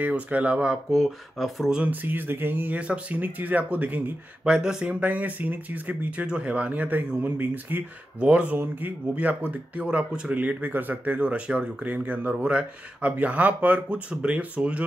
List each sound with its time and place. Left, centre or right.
0.0 s speech: right
0.9 s speech: centre
1.7 s speech: right
4.5 s speech: centre
5.0 s speech: right
8.3 s speech: centre
8.5 s speech: right